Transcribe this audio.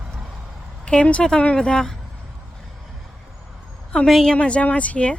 કેમ છો તમે બધા? અમે અહીંયા મજામાં છીએ.